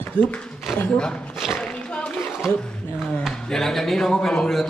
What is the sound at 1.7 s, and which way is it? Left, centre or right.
Splash, left.